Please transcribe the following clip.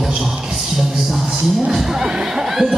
Genre, qu'est-ce qu'il va nous sortir?